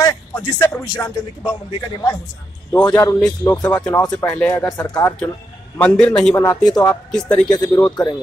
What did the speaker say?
और जिससे प्रभु श्री रामचंद्र की भव्य मंदिर का निर्माण हो सके। 2019 लोकसभा चुनाव से पहले अगर सरकार मंदिर नहीं बनाती तो आप किस तरीके से विरोध करेंगे?